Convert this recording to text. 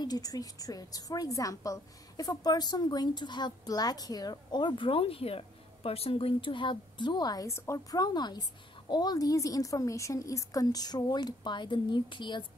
Hereditary traits. For example, if a person going to have black hair or brown hair, person going to have blue eyes or brown eyes, all these information is controlled by the nucleus.